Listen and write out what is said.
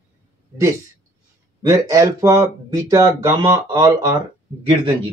This, where alpha, beta, gamma all are greater than 0.